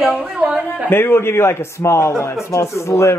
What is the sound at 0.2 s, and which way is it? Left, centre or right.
Speech, right.